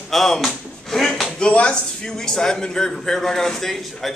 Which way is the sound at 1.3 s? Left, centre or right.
Centre.